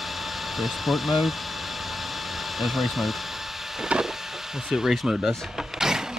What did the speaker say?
There's sport mode. There's race mode. We'll see what race mode does.